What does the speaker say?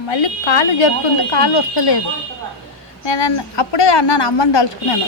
మళ్ళీ కాలు జరుపుతుంటే కాలు వస్తలేదు. నేను అప్పుడే అన్నాను, అమ్మని తలుచుకున్నాను.